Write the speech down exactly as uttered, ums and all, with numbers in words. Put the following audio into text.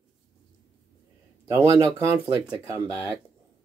Don't want no conflict to come back.